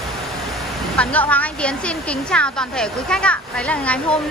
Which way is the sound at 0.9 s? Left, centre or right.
Centre.